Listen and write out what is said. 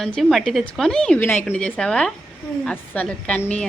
నుంచి మట్టి తెచ్చుకొని వినాయకుడిని చేసావా? అస్సలు కన్నీ.